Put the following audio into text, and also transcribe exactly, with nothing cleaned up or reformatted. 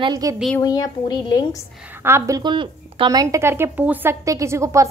के दी हुई हैं पूरी लिंक्स, आप बिल्कुल कमेंट करके पूछ सकते हैं किसी को।